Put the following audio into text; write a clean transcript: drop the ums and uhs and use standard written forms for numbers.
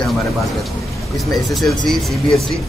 हमारे पास रहते हैं। इसमें SSLC, CBSE।